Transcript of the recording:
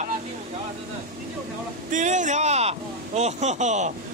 第五条了，这是第六条了。第六条啊！哦。